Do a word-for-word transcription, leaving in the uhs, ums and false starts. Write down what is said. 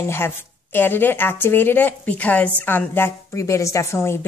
Have added it, activated it, because um, that rebate has definitely been.